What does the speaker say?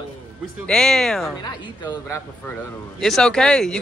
Damn. I mean, I eat those, but I prefer the other ones. It's okay. You